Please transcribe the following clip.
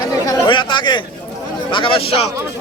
ওই আগে টাকা 500।